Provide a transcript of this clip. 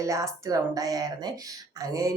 Last റൗണ്ടായിരുന്നേ. അങ്ങനെ.